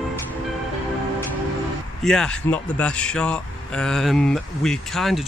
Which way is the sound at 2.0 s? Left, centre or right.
Centre.